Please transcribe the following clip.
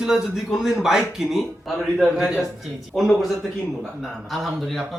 যদি কোনদিন বাইক কিনি তাহলে হৃদয় ভাইয়ের কাছ জি। অন্য কোথাও থেকে কিনবো না। না না, আলহামদুলিল্লাহ। আপনার।